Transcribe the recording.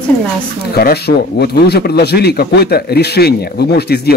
Основе. Хорошо, вот вы уже предложили какое-то решение. Вы можете сделать.